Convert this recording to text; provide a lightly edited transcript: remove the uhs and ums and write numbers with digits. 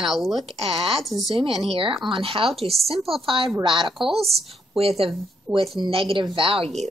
Now look at, zoom in here on how to simplify radicals with negative value.